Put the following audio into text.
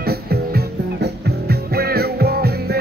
(no speech)